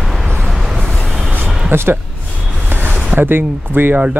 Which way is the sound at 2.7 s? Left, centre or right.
Right.